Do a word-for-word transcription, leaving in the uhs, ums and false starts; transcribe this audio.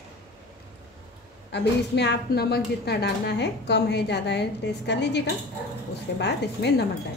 अभी इसमें आप नमक जितना डालना है, कम है ज़्यादा है, टेस्ट कर लीजिएगा। उसके बाद इसमें नमक डालिए।